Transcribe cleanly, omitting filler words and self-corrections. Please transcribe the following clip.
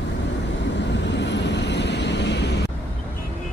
(no speech)